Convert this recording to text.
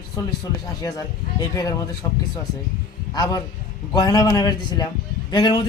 40 40 80 হাজার এই ব্যাগের মধ্যে সব কিছু আছে। আবার গয়না বানাবার দিছিলাম, ব্যাগের মধ্যে।